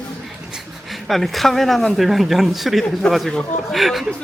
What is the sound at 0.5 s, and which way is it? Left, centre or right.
Speech, centre.